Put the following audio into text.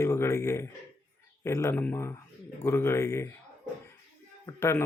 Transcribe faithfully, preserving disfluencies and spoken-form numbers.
ದೈವಗಳಿಗೆ, ಎಲ್ಲ ನಮ್ಮ ಗುರುಗಳಿಗೆ ಒಟ್ಟು.